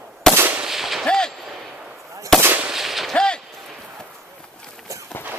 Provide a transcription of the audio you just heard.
Hit! Hit!